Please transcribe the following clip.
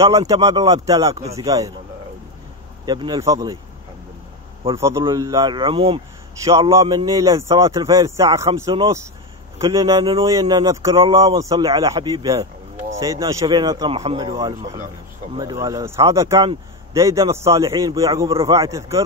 شاء الله انت ما بالله ابتلاك بالسجاير يا ابن الفضلي. الحمد لله والفضل لله. العموم ان شاء الله مني لصلاة الفجر الساعة 5:30 كلنا ننوي ان نذكر الله ونصلي على حبيبه سيدنا شفيعنا محمد وآل محمد، محمد وآل. هذا كان ديدن الصالحين أبو يعقوب الرفاعي تذكر.